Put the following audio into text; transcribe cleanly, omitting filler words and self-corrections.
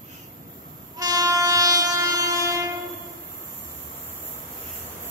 (no speech)